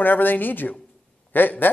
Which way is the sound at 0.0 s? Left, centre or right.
Left.